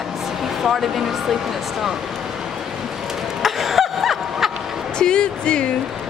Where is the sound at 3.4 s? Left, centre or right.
Centre.